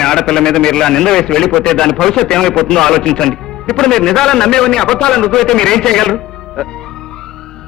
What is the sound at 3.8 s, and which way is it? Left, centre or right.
A man's voice, centre.